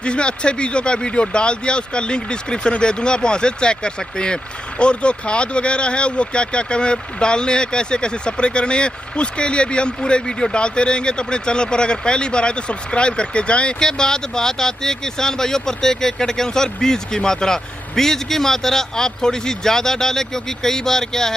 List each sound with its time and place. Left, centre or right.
0.0 s speech: left
13.8 s speech: centre